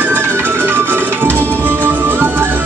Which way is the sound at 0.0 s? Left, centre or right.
Right.